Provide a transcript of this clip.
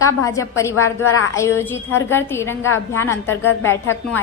ભાજપ પરિવાર દ્વારા આયોજિત હર ઘર ત્રિરંગા અભિયાન અંતર્ગત બેઠકનું.